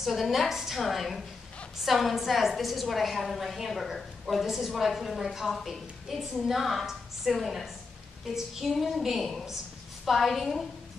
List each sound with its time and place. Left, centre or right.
0.0 s a woman's voice: centre